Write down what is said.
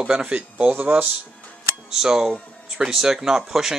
Benefit both of us. So it's pretty sick. I'm not pushing.